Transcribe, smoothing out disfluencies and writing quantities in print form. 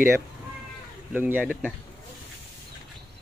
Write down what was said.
Đẹp, lưng dài đít nè.